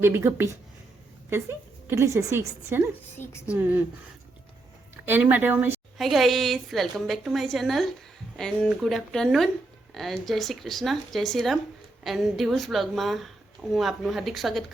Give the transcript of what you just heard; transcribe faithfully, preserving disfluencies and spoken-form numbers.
Baby guppy કસી કેટલી છે? Six છે ને? સિક્સ. હમ એની માટે અમે. Hi guys, welcome back to my channel and good afternoon. જય શ્રી કૃષ્ણ, જય શ્રી રામ. એન્ડ દિવસ બ્લોગમાં હું આપનું હાર્દિક સ્વાગત.